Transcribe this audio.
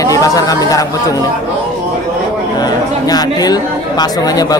Di pasar kambing Karangpucung nih. Nah, nyadil, pasungannya bagus.